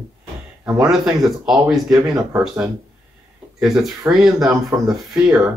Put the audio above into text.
And one of the things it's always giving a person is it's freeing them from the fear.